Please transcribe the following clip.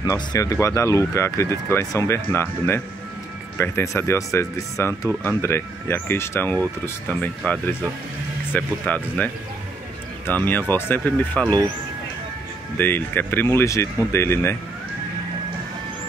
Nossa Senhora de Guadalupe, eu acredito que lá em São Bernardo, né? Que pertence à Diocese de Santo André. E aqui estão outros também padres sepultados, né? Então a minha avó sempre me falou dele, que é primo legítimo dele, né?